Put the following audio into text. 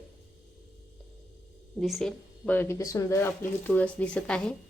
दिसेल. बघा किती सुंदर आपली ही तुळस दिसत आहे.